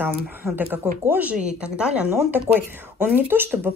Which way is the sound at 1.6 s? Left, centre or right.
Right.